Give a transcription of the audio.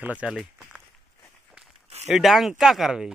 चलो चली। ए डांग का करबे?